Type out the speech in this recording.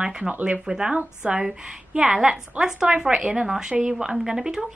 I cannot live without. So yeah, let's dive right in and I'll show you what I'm going to be talking